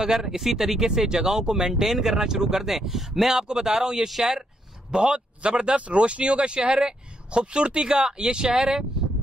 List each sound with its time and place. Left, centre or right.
0.0 s speech: centre
0.8 s speech: right
2.7 s speech: centre
4.9 s speech: right